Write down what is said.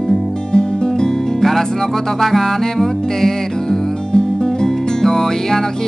ガラスの言葉が眠ってる。遠いあの日。